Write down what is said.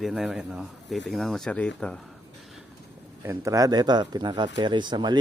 Na rin, no? Titingnan mo siya rito. Entrada, ito, pinaka-terrace sa mali.